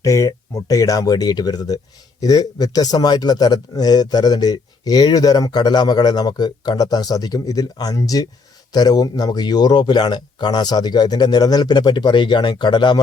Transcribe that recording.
മുട്ടയിടാൻ വേണ്ടിയിട്ട് വരുന്നത്. ഇത് വ്യത്യസ്തമായിട്ടുള്ള തരത്തിന്റെ 7 തരം കടലാമകളെ നമുക്ക് കണ്ടെത്താൻ സാധിക്കും. ഇതിൽ 5 തരവും നമുക്ക് യൂറോപ്പിലാണ് കാണാൻ സാധിക്കുക. ഇതിന്റെ നിലനിൽപ്പിനെ പറ്റി പറയുകയാണെങ്കിൽ കടലാമ.